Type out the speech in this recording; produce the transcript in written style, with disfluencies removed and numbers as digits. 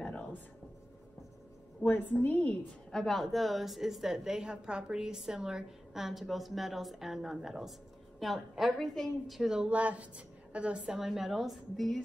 Metals. What's neat about those is that they have properties similar to both metals and nonmetals. Now, everything to the left of those semimetals, these